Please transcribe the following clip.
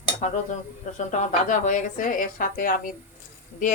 এখন রসুনটা আমার ভাজা হয়ে গেছে। এর সাথে আমি দিয়ে